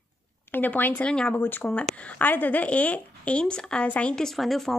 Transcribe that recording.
இந்த பாயிண்ட்ஸ் எல்லாம் ஞாபகம் வச்சுக்கோங்க. அடுத்தது எய்ம்ஸ் சயின்டிஸ்ட் வந்து.